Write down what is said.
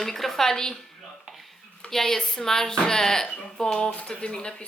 Mikrofali. Ja je smażę, bo wtedy mi lepiej.